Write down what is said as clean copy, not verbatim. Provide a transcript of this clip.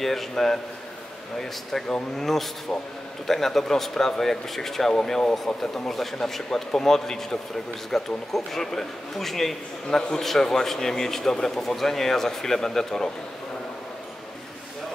Bieżne, no jest tego mnóstwo. Tutaj na dobrą sprawę, jakby się chciało, miało ochotę, to można się na przykład pomodlić do któregoś z gatunków, żeby później na kutrze właśnie mieć dobre powodzenie. Ja za chwilę będę to robił.